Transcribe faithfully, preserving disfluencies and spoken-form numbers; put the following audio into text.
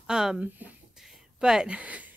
Um, but.